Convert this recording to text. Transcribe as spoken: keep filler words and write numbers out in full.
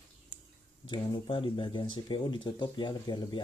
Jangan lupa di bagian C P U ditutup ya, biar lebih